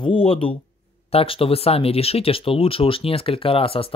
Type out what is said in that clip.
воду. Так что вы сами решите, что лучше уж несколько раз.